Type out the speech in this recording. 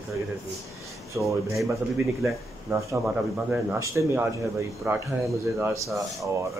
करके रहती। सो इब्राहिम बस अभी भी निकला है, नाश्ता हमारा अभी बन रहा है। नाश्ते में आज है भाई पराठा है मज़ेदार सा और।